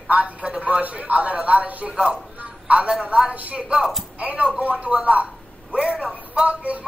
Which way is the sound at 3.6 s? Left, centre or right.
Right.